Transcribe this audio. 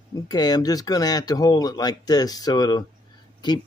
Okay, I'm just going to have to hold it like this so it'll keep